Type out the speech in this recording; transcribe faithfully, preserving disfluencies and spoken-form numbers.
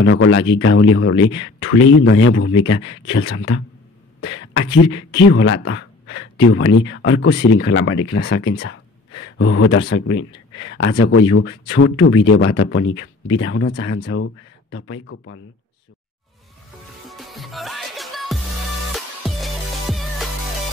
गर्नको लागि गाउँलेहरूले ठुलै नयाँ भूमिका खेल्छन् त? आखिर के होला त? त्यो भने अर्को श्रृङ्खलामा देख्न सकिन्छ। हो हो दर्शकवृन्द, आजको यो छोटो भिडियोबाट पनि बिदा हुन चाहन्छौ। तपाईँको पल।